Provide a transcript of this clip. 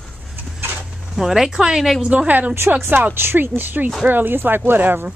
Well, they claim they was going to have them trucks out treating streets early. It's like, whatever.